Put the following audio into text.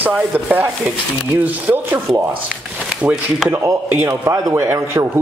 Inside the package, he used filter floss, which you can all, you know, by the way, I don't care who